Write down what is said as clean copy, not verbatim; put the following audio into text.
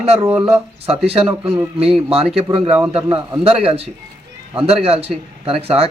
రోల్లో సతీష్ అని ఒక మీ మాణిక్యపురం గ్రామం తరఫున అందరు కలిసి తనకు.